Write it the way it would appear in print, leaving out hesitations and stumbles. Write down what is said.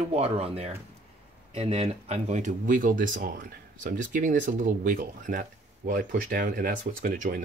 Water on there, and then I'm going to wiggle this on. So I'm just giving this a little wiggle, and that while I push down, and that's what's going to join.